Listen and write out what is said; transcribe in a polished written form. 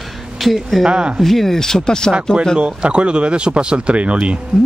Che viene sorpassato a quello dove adesso passa il treno lì.